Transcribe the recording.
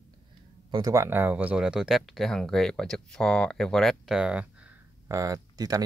Vâng thưa bạn, vừa rồi là tôi test cái hàng ghế của chiếc Ford Everest Titanium.